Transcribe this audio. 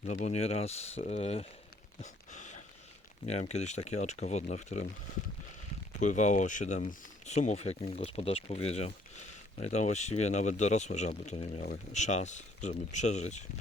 No bo nieraz miałem kiedyś takie oczko wodne, w którym pływało 7 sumów, jak mi gospodarz powiedział. No i tam właściwie nawet dorosłe żaby to nie miały szans, żeby przeżyć.